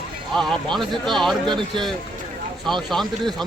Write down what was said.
ఆ మానసిక ఆరోగ్యాన్ని ఇచ్చే శాంతిని.